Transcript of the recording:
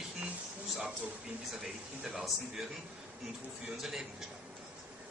Fußabdruck wir in dieser Welt hinterlassen würden und wofür unser Leben gestanden hat.